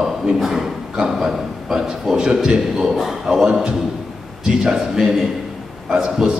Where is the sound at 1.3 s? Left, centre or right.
Centre.